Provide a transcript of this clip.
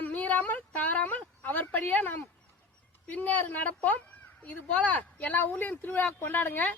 மீறாமல் தவறாமல் அவர்படியே நாம் பின்னேறு நடப்போம். இது போல எல்லா ஊர்லயும் திருவிழா கொண்டாடுங்க.